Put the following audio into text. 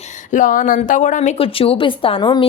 Lawn అంతా కూడా మీకు చూపిస్తాను.